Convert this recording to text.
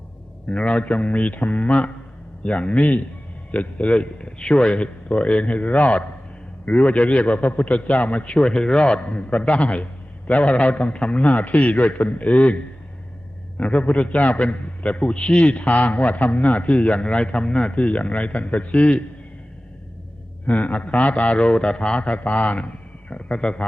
เราจงมีธรรมะอย่างนี้จะได้ช่วยตัวเองให้รอด หรือว่าจะเรียกว่าพระพุทธเจ้ามาช่วยให้รอดก็ได้ แต่ว่าเราต้องทำหน้าที่ด้วยตนเอง พระพุทธเจ้าเป็นแต่ผู้ชี้ทางว่าทำหน้าที่อย่างไรทำหน้าที่อย่างไรท่านก็ชี้ อัคคาตาโรตถาคตานะ พระตถา